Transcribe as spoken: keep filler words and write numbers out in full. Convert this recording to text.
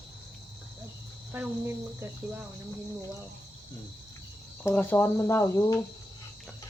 ไปโรงเรียนมันก็สิเว้านำเห็นหมู่เว้า อืม ข้อยก็สอนมันเว้าอยู่